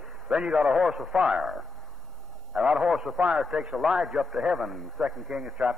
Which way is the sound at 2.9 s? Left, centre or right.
Centre.